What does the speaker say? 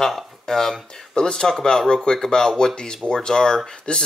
Top. But let's talk about real quick about what these boards are. This